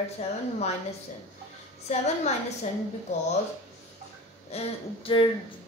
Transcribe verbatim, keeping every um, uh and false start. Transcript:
seven minus seven. seven minus seven because uh, the